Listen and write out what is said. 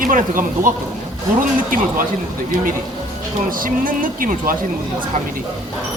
입안에 들어가면 녹았거든요. 그런 느낌을 좋아하시는 분들 1mm, 좀 씹는 느낌을 좋아하시는 분들은 4mm.